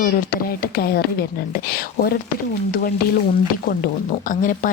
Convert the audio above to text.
ഓരോരുത്തരായിട്ട് കയറി വരുന്നുണ്ട്. ഓരോരുത്തർ ഉന്തുവണ്ടിയിൽ ഉന്തി കൊണ്ടുപോകുന്നു. അങ്ങനെ.